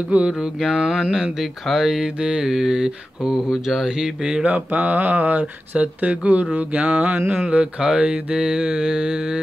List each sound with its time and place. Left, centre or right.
0.3 s mantra: centre
4.3 s mantra: right